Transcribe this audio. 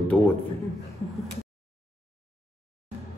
Tot.